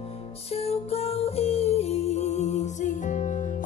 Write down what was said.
To go easy.